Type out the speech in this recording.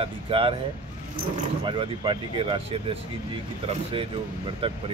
अधिकार है। समाजवादी पार्टी के राष्ट्रीय अध्यक्ष जी की तरफ से जो मृतक।